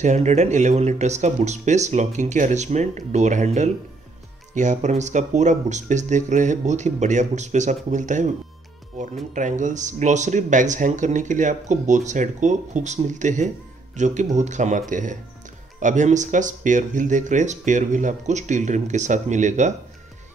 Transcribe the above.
311 litres का boot space, locking की arrangement, door handle. यहाँ पर हम इसका पूरा बूट स्पेस देख रहे हैं, बहुत ही बढ़िया बूट स्पेस आपको मिलता है। Warning triangles, grocery bags hang करने के लिए आपको बोथ साइड को हुक्स मिलते हैं जो कि बहुत काम आते हैं। अभी हम इसका स्पेयर व्हील देख रहे हैं। स्पेयर व्हील आपको स्टील रिम के साथ मिलेगा।